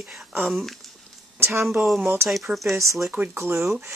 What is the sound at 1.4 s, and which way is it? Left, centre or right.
Speech, right.